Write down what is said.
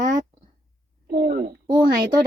ด ปู่ให้ตัว